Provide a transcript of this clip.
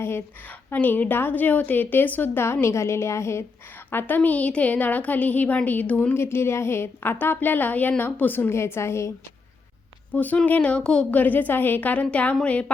आहेत आणि डाग जे होते ते सुद्धा निघालेले आहेत. आता मी इथे नळाखाली ही भांडी धुवून घेतलेली आहेत. आता आपल्याला यांना पुसून घ्यायचं आहे. पुसून घेणं खूप गरजेचं आहे, कारण त्यामुळे.